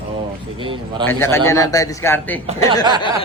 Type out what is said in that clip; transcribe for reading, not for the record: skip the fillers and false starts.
Oh, sige. Maraming salamat. Kanya-kanya lang tayo diskarte.